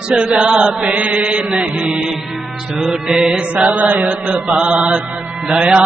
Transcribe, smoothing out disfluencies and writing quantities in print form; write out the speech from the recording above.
व्यापे नहीं, छूटे सब उत्पात। दया।